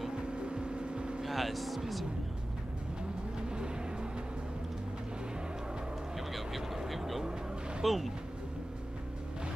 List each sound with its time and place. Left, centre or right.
0.3 s vehicle: right
1.2 s speech: centre
3.4 s vehicle: right
6.1 s vehicle: centre
7.8 s speech: centre